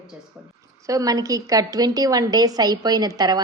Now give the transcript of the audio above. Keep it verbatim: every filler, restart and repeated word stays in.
చేసుకోండి. సో మనకి ఇక twenty one days అయిపోయిన తర్వాత.